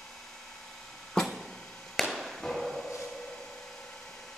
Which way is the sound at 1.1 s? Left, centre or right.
Centre.